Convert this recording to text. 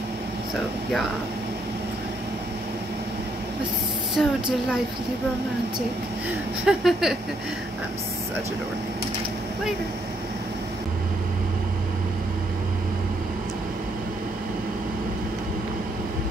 So, yeah. It was so delightfully romantic. I'm such a dork. Later.